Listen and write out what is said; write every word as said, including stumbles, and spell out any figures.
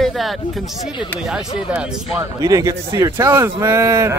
Say that conceitedly, I say that smartly. We didn't get to see your talents, man.